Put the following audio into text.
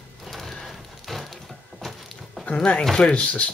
And that includes the